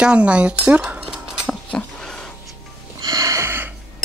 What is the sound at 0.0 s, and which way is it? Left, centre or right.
Speech, right.